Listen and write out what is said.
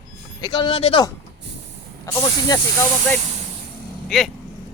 Ikaw na lang dito. Ako magsinyas, ikaw mag-drive. Sige.